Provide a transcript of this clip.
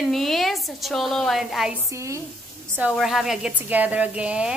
Denise, Cholo, and Icy. So we're having a get together again.